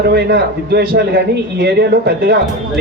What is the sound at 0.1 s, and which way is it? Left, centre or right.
A man's voice, right.